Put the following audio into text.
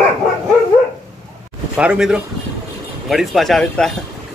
સારું મિત્રો, મળીશ પાછા આવી.